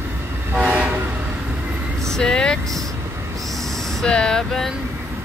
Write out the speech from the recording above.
6, 7.